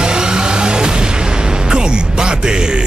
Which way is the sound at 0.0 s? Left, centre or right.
Right.